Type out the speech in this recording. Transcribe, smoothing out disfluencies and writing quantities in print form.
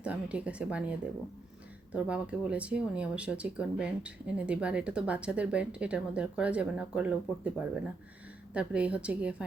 তো আমি ঠিক আছে বানিয়ে দেবো। তোর বাবাকে বলেছি, উনি অবশ্য চিকন ব্যান্ড এনে দিবে। আর এটা তো বাচ্চাদের ব্যান্ড, এটার মধ্যে আর করা যাবে না, করলেও পড়তে পারবে না। তারপরে এই হচ্ছে গিয়ে।